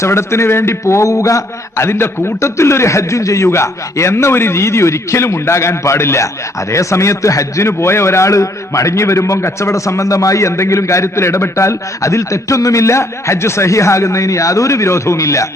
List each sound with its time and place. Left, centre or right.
0.0 s a man's voice: left
7.7 s a man's voice: left